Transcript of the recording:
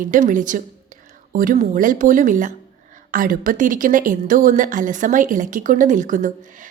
വീണ്ടും വിളിച്ചു. ഒരു മൂളൽ പോലുമില്ല. അടുപ്പത്തിരിക്കുന്ന എന്തോ ഒന്ന് അലസമായി ഇളക്കിക്കൊണ്ട് നിൽക്കുന്നു.